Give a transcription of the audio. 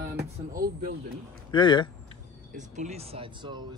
It's an old building. Yeah. It's police side, so.